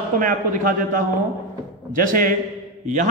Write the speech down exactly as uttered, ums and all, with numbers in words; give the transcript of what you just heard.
आपको मैं आपको दिखा देता हूं। जैसे यहाँ।